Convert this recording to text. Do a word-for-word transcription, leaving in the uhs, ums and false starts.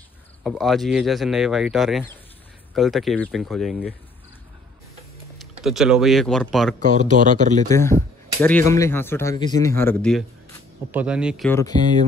अब आज ये जैसे नए वाइट आ रहे हैं, कल तक ये भी पिंक हो जाएंगे। तो चलो भाई एक बार पार्क का और दौरा कर लेते हैं। यार ये गमले यहाँ से उठा के किसी ने यहाँ रख दिए, अब पता नहीं क्यों रखे हैं ये।